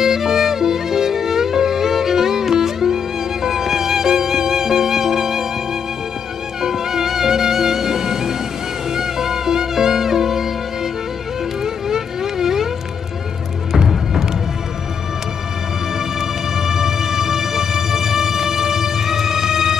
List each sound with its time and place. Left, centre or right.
0.0 s music: centre
6.6 s music: centre
11.6 s music: centre
13.7 s music: centre
16.2 s music: centre